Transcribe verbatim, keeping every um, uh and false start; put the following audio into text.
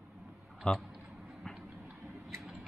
啊。